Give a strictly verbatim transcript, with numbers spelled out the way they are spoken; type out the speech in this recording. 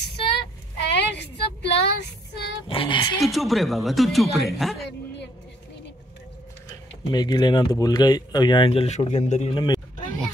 X plus तू चुप रहे बाबा, तू चुप रहे। हाँ? मैगी लेना तो भूल गई। अब यहाँ एंजल स्टोर के अंदर ही है ना।